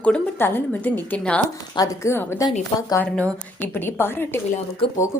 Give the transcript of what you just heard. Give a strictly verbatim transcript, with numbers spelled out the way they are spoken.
குடும்ப தலை நிமிர்ந்து நிற்கனா அதுக்கு அவதான் நிப்பா காரணம். இப்படி பாராட்டு விழாவுக்கு போகும்.